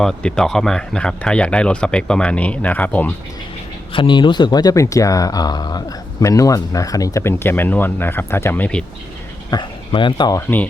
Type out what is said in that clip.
ติดต่อเข้ามานะครับ ถ้าอยากได้รถสเปคประมาณนี้นะครับผม คันนี้รู้สึกว่าจะเป็นเกียร์ manual นะ คันนี้จะเป็นเกียร์ manual นะครับ ถ้าจำไม่ผิด อ่ะมากันต่อนี่